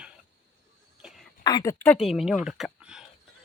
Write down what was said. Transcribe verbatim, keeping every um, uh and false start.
അടുത്ത ടീമിന് കൊടുക്കാം.